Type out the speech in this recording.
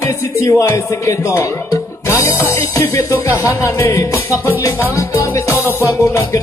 Siji wae sing ketok. Nanging saiki beda kahanane, saben 5 langkah wis ana bangunan.